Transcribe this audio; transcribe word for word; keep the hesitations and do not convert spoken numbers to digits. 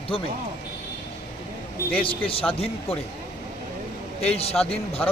মাধ্যমে দেশকে স্বাধীন করে এই স্বাধীন ভারত।